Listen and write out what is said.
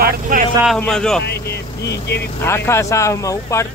આખા સાહમાં જો, આખા સાહમાં ઉપાડ.